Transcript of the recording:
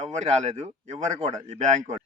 ఎవరు రాలేదు, ఎవరు కూడా ఈ బ్యాంకు.